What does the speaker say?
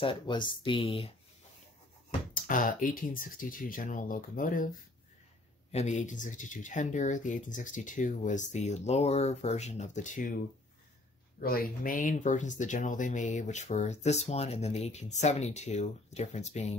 That was the 1862 General Locomotive and the 1862 Tender. The 1862 was the lower version of the two really main versions of the General they made, which were this one and then the 1872, the difference being